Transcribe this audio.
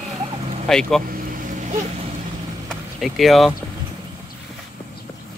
はい、行こう。行くよ。